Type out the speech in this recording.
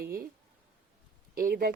एकदा.